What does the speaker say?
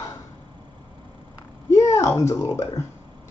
Yeah, that one's a little better.